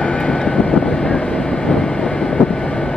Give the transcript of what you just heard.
(no speech)